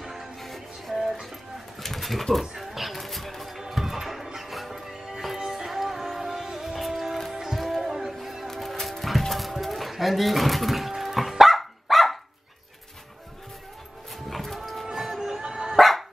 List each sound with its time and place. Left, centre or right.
0.0 s music: centre
0.4 s music: centre
1.8 s pigeon: centre
2.4 s music: centre
8.5 s a sound: centre
14.3 s music: centre
15.0 s music: centre
15.4 s dog: centre
15.7 s music: centre